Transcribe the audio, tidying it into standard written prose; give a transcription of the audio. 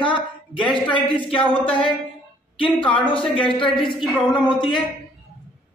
Gastritis क्या होता है, किन कारणों से गैस्ट्राइटिस की प्रॉब्लम होती है।